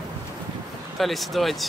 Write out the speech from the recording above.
Пытались давать.